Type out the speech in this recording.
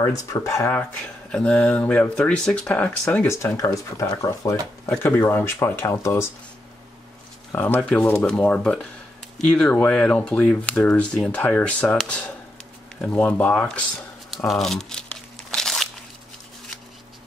Cards per pack, and then we have 36 packs. I think it's 10 cards per pack roughly. I could be wrong. We should probably count those. Might be a little bit more, but either way, I don't believe there's the entire set in one box.